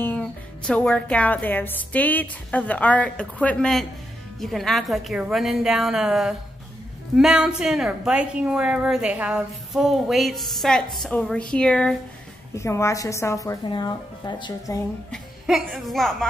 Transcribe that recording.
To work out. They have state-of-the-art equipment. You can act like you're running down a mountain or biking wherever. They have full weight sets over here. You can watch yourself working out if that's your thing. It's not my